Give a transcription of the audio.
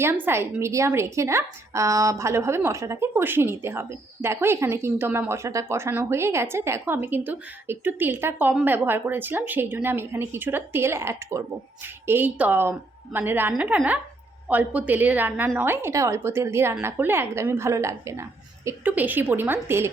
Medium রেখে না ভালোভাবে মশলাটাকে কষিয়ে নিতে হবে। দেখো এখানে কিন্তু আমার মশলাটা কষানো হয়ে গেছে। দেখো আমি কিন্তু একটু তেলটা কম ব্যবহার করেছিলাম, সেই জন্য আমি এখানে কিছুটা তেল অ্যাড করব। এই তো মানে রান্নাটা না অল্প তেলের রান্না নয়, এটা অল্প তেল দিয়ে রান্না করলে একদমই ভালো লাগবে না, একটু বেশি পরিমাণ তেল।